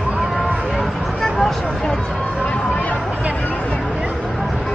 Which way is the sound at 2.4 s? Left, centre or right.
Left.